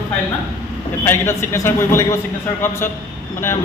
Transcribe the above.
File না, এই ফাইলকেইটাত signature কৰিব লাগিব। ছিগনেচাৰ কৰাৰ পিছত মানে।